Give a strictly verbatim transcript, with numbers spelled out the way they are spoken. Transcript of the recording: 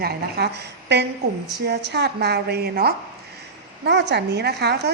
ญ่นะคะ เป็นกลุ่มเชื้อชาติมาเลเนาะ นอกจากนี้นะคะก็